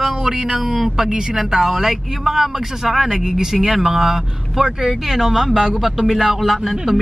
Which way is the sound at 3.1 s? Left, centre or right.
Right.